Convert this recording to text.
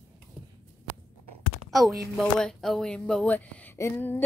Oh, boy, oh, boy. In.